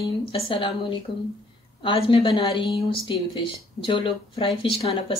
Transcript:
अस्सलाम वालेकुम। आज मैं बना रही हूँ स्टीम फ़िश। जो लोग फ्राई फ़िश खाना पसंद